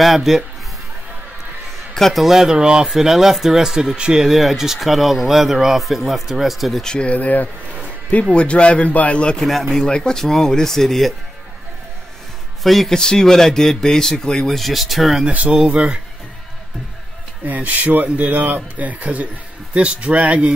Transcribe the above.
Grabbed it, cut the leather off it. I left the rest of the chair there. I just cut all the leather off it and left the rest of the chair there. People were driving by looking at me like, what's wrong with this idiot? So you could see what I did basically was just turn this over and shortened it up, because this dragging.